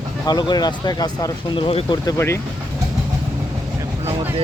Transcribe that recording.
ভালো করে রাস্তায় কাজটা আরও সুন্দরভাবে করতে পারি। এখন আমাদের।